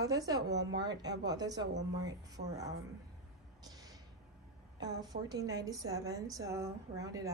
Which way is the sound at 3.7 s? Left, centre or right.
Centre.